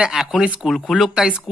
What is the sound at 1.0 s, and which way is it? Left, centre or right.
Speech, centre.